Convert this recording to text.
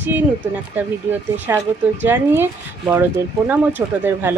নতুন একটা ভিডিওতে স্বাগত জানিয়ে বড়দের প্রণাম ও ছোটদের ভালো।